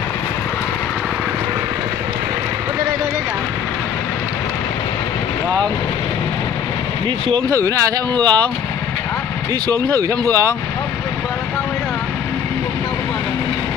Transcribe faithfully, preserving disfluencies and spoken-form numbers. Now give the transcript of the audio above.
Có đây thôi chứ chả. Vâng. Đi xuống thử nào xem vừa không? Hả? Đi xuống thử xem vừa không? Không, vừa là sao ấy được. Không, sao không vừa được.